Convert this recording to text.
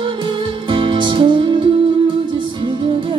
철부지 소녀가.